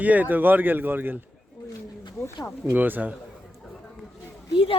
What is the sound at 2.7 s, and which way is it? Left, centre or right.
Speech, right.